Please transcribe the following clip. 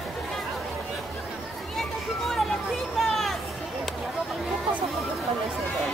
Siguiente figura, las chicas. ¿Qué pasa?